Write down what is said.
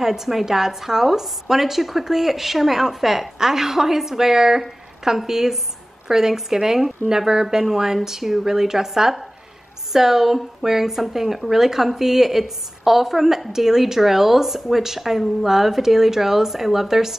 Head to my dad's house. Wanted to quickly share my outfit. I always wear comfies for Thanksgiving. Never been one to really dress up. So wearing something really comfy. It's all from Daily Drills, which I love Daily Drills. I love their